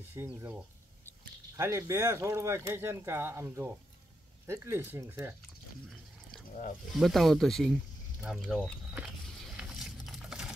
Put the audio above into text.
સિંગ જુઓ, ખાલી બે છોડવા ખેંચે ને કે આમ જો એટલી સિંગ છે. બતાવો તો સિંગ. આમ જુઓ.